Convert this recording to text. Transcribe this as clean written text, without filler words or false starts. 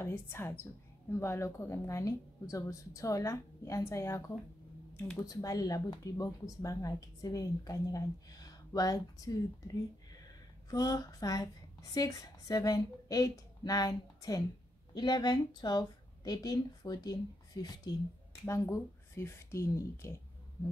Yesithathu. Emva kwalokho-ke mngani, uzobe usuthola i-answer yakho ukuthi ubale labo dwi bonke ukuthi bangakhi sebekanye kanye. 1 2 3 4 5 6 7 8 9 10 11 12 13 14 15. Bangu-15 ke.